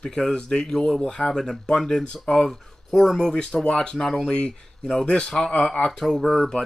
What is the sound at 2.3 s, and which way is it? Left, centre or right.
Speech, centre.